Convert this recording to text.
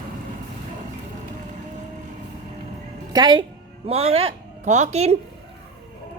ไก่มองแล้ว ขอกิน